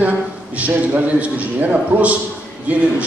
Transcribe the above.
I 6 građevinskih inženjera plus